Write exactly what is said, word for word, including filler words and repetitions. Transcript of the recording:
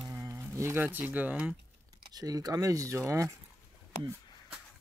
얘가 지금 색이 까매지죠. 음.